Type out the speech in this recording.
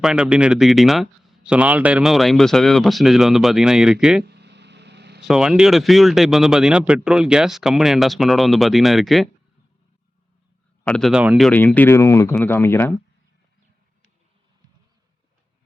Point அப்படின்னு எடுத்துக்கிட்டிங்கன்னா, so நாலு டயருமே ஒரு 50% பர்சன்டேஜில் வந்து பார்த்தீங்கன்னா இருக்குது. ஸோ வண்டியோட ஃபியூல் டைப் வந்து பார்த்தீங்கன்னா petrol, case, company என்டாஸ்மெண்ட்டோட வந்து பார்த்தீங்கன்னா இருக்குது. அடுத்ததாக வண்டியோட இன்டீரியரும் உங்களுக்கு வந்து காமிக்கிறேன்.